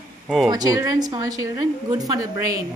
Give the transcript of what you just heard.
For Oh, good. Children, small children, good for the brain.